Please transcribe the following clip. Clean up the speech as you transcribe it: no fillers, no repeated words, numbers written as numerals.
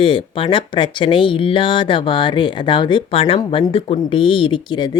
பணப்பிரச்சனை இல்லாதவாறு, அதாவது பணம் வந்து கொண்டே இருக்கிறது.